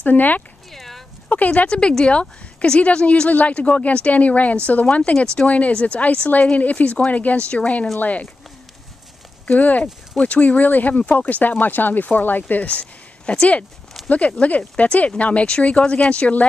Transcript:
The neck? Yeah. Okay, that's a big deal because he doesn't usually like to go against any rein. So the one thing it's doing is it's isolating if he's going against your rein and leg. Good, which we really haven't focused that much on before like this. That's it. Look at, that's it. Now make sure he goes against your leg.